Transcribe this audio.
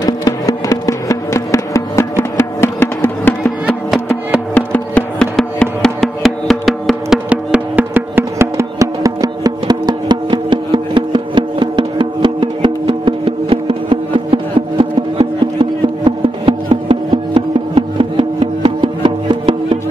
(no speech)